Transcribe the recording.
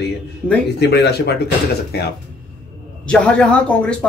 रही है। नहीं, इतनी बड़ी राष्ट्रीय पार्टी कैसे कर सकते हैं आप? जहां जहां कांग्रेस।